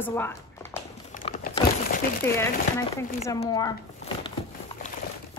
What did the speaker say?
A lot. So it's this big bag, and I think these are more.